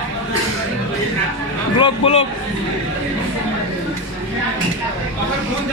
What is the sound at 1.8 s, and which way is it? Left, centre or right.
Speech, centre.